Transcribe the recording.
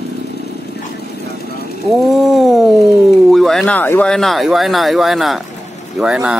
Iwak enak, iwak enak, iwak enak, iwak enak. Iwak enak.